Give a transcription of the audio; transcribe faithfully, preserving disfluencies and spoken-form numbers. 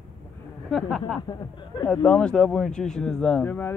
Hə, danış da bugünkü işinizdən. Deməli.